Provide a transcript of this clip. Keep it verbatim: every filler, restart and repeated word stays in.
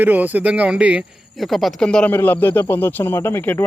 మీరు సిద్ధంగా ఉండి ఈ యొక్క పథకం ద్వారా మీరు లబ్ధి అయితే పొందొచ్చు అనమాట. మీకు ఎటువంటి.